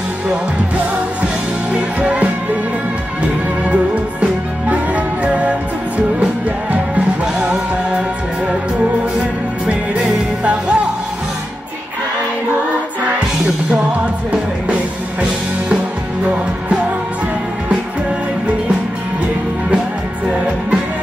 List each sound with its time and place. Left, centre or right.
1.7 s music: right
3.6 s music: right
7.3 s music: centre
10.4 s music: right